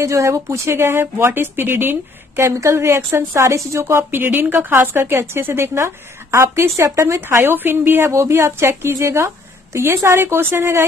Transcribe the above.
जो है वो पूछे गए हैं। What is pyridine, chemical reaction, सारे चीजों को आप पिरिडीन का खास करके अच्छे से देखना। आपके इस चैप्टर में थायोफिन भी है, वो भी आप चेक कीजिएगा। तो ये सारे क्वेश्चन है।